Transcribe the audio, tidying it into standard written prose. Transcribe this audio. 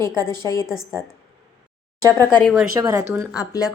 एकादशा येत असतात. अशा प्रकारे वर्षभरातून आपल्या.